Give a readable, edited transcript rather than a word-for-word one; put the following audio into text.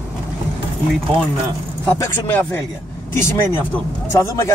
Λοιπόν, θα παίξουν με αφέλεια. Τι σημαίνει αυτό; Θα δούμε.